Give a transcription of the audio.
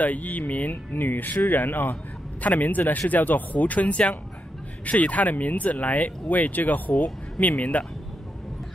的一名女诗人啊，她的名字呢是叫做胡春香，是以她的名字来为这个湖命名的。